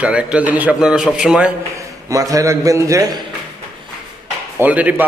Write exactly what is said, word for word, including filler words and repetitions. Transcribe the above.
আর একটা জিনিস আপনারা সবসময় মাথায় রাখবেন যে অলরেডি।